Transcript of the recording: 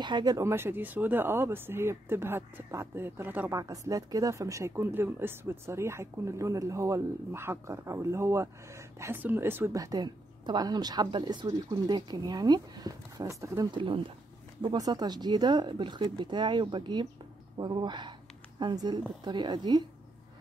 حاجة القماشة دي سودة بس هي بتبهت بعد 3 4 غسلات كده، فمش هيكون لون أسود صريح، هيكون اللون اللي هو المحجر أو اللي هو تحس انه أسود بهتان. طبعا أنا مش حابة الأسود يكون داكن يعني، فاستخدمت اللون ده ببساطة شديدة بالخيط بتاعي، وبجيب وأروح انزل بالطريقة دي.